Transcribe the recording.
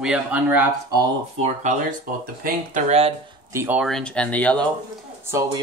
We have unwrapped all four colors, both the pink, the red, the orange, and the yellow. So we